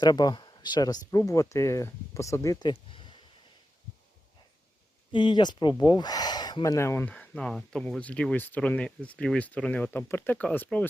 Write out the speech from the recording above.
Треба ще раз спробувати посадити. І я спробував. У мене он на тому з лівої сторони отам портека, а з правої